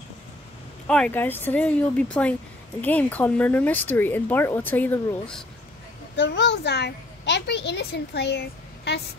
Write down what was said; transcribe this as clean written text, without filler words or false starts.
Alright guys, today you'll be playing a game called Murder Mystery, and Bart will tell you the rules. The rules are, every innocent player has